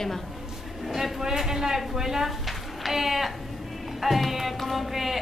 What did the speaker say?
Después en la escuela, como que.